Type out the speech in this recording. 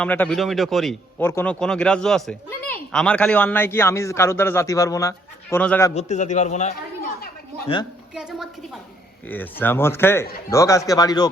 আমরা একটা ভিডিও মিডিও করি, ওর কোনো কোনো গ্রাহ্য আছে? আমার খালি অন্যায় কি, আমি কারোর দ্বারা যেতে পারবো না, কোনো জায়গা ঘুরতে যেতে পারবো না। হ্যাঁ, মদ খেতে পারবি। মদ খেয়ে ঢোক আজকে বাড়ি ঢোক।